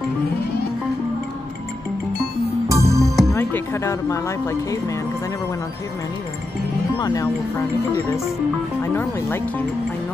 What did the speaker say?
You might get cut out of my life like Caveman, because I never went on Caveman either. Come on now, Wolfram, you can do this. I normally like you.